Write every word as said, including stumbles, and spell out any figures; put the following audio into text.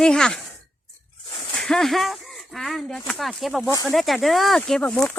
นี่ค่ะ อ่ะเดี๋ยวจะฝากเก็บบักบกกันเด้อจ้ะเด้อเก็บบักบก